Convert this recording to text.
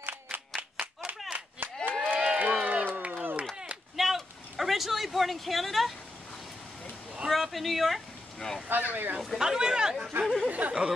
Or red? Now, originally born in Canada, grew up in New York? No. Other way around. Other way around. Other